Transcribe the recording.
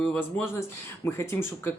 Возможность. Мы хотим, чтобы как